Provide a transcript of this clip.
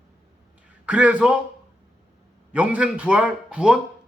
그래서 영생, 부활, 구원.